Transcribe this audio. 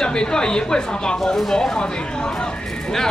白带鱼买300块有无？我看者。